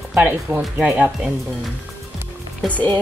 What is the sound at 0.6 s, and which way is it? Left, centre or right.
Speech, centre.